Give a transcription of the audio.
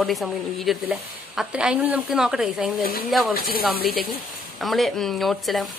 Days നമുക്ക് video എടുത്തില്ല. അത്ര അതിനുള്ളിൽ നമുക്ക് നോക്കട്ടെ ഗൈസ്. അതിനുള്ള എല്ലാ വർക്ക്ഷീറ്റും കംപ്ലീറ്റ് ആക്കി നമ്മൾ നോട്ട്സ് എല്ലാം.